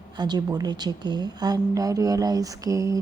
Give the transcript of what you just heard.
આજે બોલે છે કે, and I realise કે.